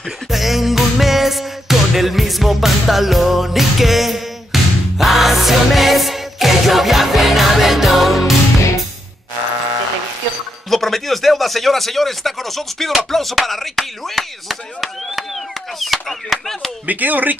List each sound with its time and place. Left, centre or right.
0.3 s music: centre
10.7 s speech: centre
16.8 s speech: right